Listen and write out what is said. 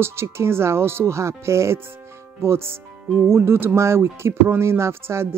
Those chickens are also her pets, but we wouldn't mind, we keep running after them.